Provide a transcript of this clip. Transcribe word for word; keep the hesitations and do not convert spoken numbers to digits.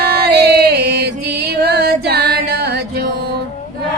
રે જીવ જાણજો.